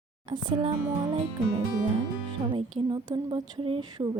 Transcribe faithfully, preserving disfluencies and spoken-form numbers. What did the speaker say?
আসসালামু আলাইকুম এভরিওয়ান, সবাইকে নতুন বছরের শুভেচ্ছা।